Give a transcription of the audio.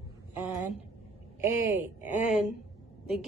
N A N. The